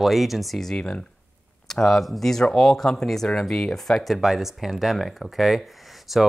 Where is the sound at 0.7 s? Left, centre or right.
Left.